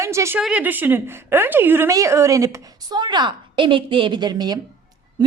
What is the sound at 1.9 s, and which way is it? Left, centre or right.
Speech, right.